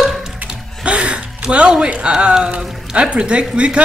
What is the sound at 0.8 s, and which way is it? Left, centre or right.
Speech, right.